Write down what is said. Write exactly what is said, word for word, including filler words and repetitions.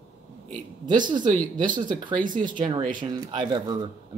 This is the this is the craziest generation I've ever.